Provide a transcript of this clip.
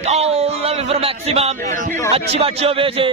All the way for maximum. अच्छी बात পেয়েছে।